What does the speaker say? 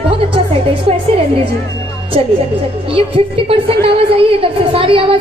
बहुत अच्छा सेट है, इसको ऐसे रहने दीजिए। चलिए। ये 50% आवाज आई है इधर से, सारी आवाज।